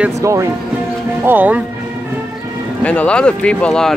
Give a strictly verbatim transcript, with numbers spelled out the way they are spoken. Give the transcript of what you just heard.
It's going on, and a lot of people are.